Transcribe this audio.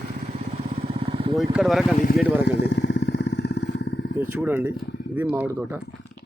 ఇక్కడ వరకు అండి, ఈ గేట్ వరకు అండి. మీరు చూడండి, ఇది మామిడి తోట.